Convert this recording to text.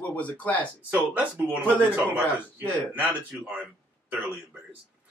What was a classic. So let's move on to what we're talking about. Yeah. Now that you are thoroughly embarrassed.